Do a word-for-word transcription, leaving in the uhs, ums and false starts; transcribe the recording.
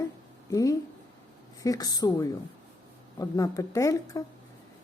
І фіксую. Одна петелька.